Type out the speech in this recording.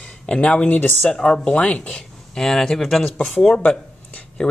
And now we need to set our blank. And I think we've done this before, but here